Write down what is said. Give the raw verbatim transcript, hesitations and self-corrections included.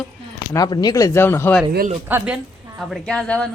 અને આપણે નીકળી જ જવાનું સવારે વહેલું. કા બેન, આપણે ક્યાં જવાનું?